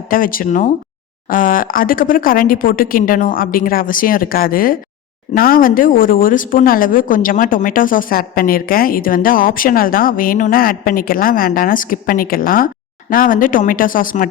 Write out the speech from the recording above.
பற்ற வச்சிடணும். அதுக்கப்புறம் கரண்டி போட்டு கிண்டணும் அப்படிங்கிற அவசியம் இருக்காது. நான் வந்து ஒரு ஸ்பூன் அளவு கொஞ்சமாக tomato sauce add பண்ணியிருக்கேன். இது வந்து ஆப்ஷனல் தான், வேணும்னா ஆட் பண்ணிக்கலாம், வேண்டாம்னா ஸ்கிப் பண்ணிக்கலாம். நான் வந்து டொமேட்டோ சாஸ் மட்டும்.